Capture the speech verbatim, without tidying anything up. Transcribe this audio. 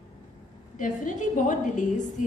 Definitely बहुत delays थे।